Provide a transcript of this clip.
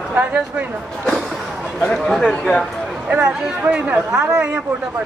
રાજેશભાઈ, એ રાજેશભાઈ ને, અરે અહીંયા ફોટો.